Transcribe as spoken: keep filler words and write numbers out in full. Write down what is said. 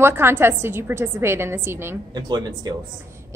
What contest did you participate in this evening? Employment skills.